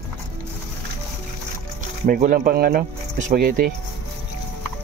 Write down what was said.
May kulang pang ano, spaghetti.